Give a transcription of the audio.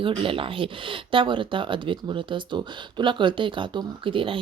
घडलेला आहे. त्यावर आता अद्वैत म्हणत असतो, तुला कळतंय का तो किती नाही.